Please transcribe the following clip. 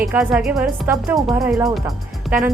एका जागेवर स्तब्ध उभा राहिला होता. त्यानंतर.